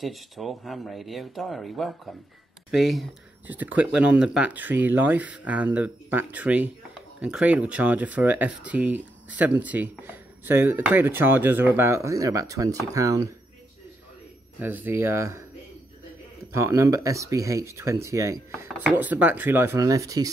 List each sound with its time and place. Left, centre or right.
0.0 s speech: centre
14.6 s speech: centre
16.5 s speech: centre